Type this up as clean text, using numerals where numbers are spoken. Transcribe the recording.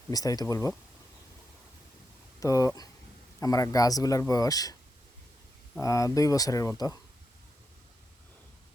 বিস্তারিত বলবো। তো আমার গাছগুলোর বয়স 2 বছরের মতো।